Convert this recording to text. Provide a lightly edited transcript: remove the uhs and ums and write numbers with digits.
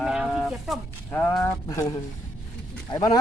ไม่เอาขี้เกียจต้ม ครับ ไปบ้านนะ